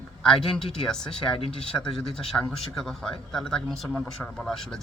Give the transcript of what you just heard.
Identity আছে, সেই আইডেন্টিটির সাথে যদি তার সাংঘর্ষিকতা হয়, তাহলে তাকে মুসলমান বলা আসলে।